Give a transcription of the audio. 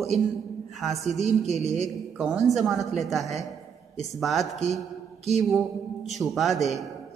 इन हासिदीन के लिए कौन ज़मानत लेता है इस बात की कि वो छुपा दे।